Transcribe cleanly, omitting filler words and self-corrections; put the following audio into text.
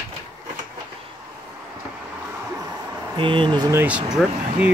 And there's a nice drip here.